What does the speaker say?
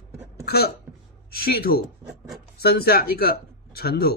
克戌土，剩下一个辰土。